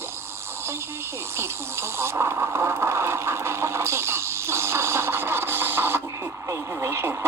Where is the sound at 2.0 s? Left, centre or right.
Right.